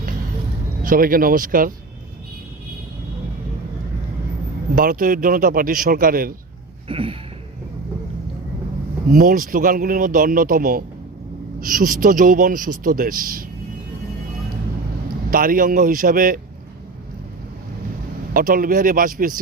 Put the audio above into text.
সবাইকে নমস্কার। ভারতীয় জনতা পার্টির সরকারের মূল স্লোগানগুলির মধ্যে অন্যতম সুস্থ যৌবন সুস্থ দেশ। তারই অঙ্গ হিসাবে অটল বিহারী বাজপেয়ী।